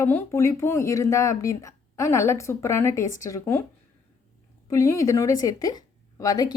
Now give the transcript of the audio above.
புளிப்பும் இருந்தால் அப்படின்னா நல்லா சூப்பரான டேஸ்ட் இருக்கும். புளியும் இதனோடு சேர்த்து வதக்கி.